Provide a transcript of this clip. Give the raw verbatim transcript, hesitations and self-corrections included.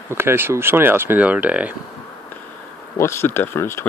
Okay, so somebody asked me the other day, what's the difference between